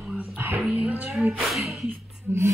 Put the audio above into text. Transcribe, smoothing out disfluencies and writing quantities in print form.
I really enjoyed it.